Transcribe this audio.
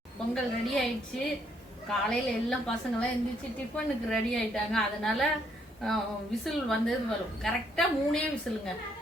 Pongal ready ஆயிடுச்சு. காலையில் எல்லாம் பசங்களாம் எந்திரிச்சு டிஃபனுக்கு ரெடி ஆயிட்டாங்க. அதனால விசில் வந்தது வரும். கரெக்டாக 3 விசிலுங்க.